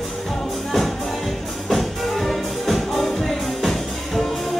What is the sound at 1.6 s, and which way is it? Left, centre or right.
Music, centre.